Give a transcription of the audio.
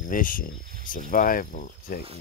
Mission, survival technique.